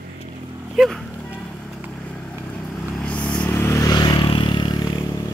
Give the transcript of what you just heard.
Yuh.